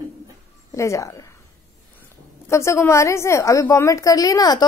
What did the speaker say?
ले जा रहे, कब से घुमा रहे इसे? अभी वॉमिट कर ली ना तो।